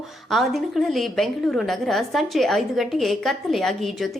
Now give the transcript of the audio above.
ಆ ದಿನಗಳಲ್ಲಿ ಬೆಂಗಳೂರು ನಗರ ಸಂಜೆ 5 ಗಂಟೆಗೆ ಕತ್ತಲೆಯಾಗಿ ಜೊತೆ.